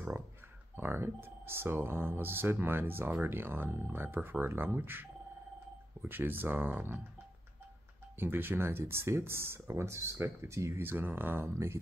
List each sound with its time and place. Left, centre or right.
0.7 s speech: right
6.0 s speech: right
8.2 s speech: right
10.9 s speech: right